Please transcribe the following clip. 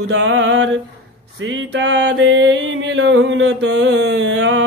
उदार, सीता देई मिलहु न।